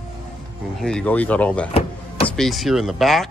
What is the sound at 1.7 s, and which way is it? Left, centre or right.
Power windows, left.